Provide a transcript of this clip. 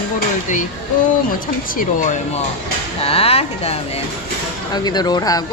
롤도 있고, 뭐 참치롤, 뭐. 자, 그 다음에 여기도 롤하고.